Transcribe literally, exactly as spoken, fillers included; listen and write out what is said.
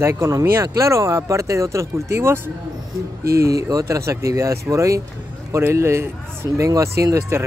Da economía, claro, aparte de otros cultivos y otras actividades. Por hoy, por él vengo haciendo este